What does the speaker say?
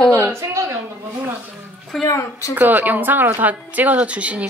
생각이 안 나. 무슨 말씀? 그냥 진짜 그 영상으로 다 찍어서 주시니까.